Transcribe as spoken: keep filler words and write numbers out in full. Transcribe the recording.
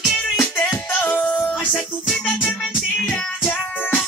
Quiero intento, hacia tu vida de mentira. Ya.